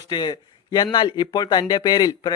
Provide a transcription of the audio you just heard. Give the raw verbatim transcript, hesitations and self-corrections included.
എന്നാൽ ഇപ്പോൾ തന്റെ പേരിൽ.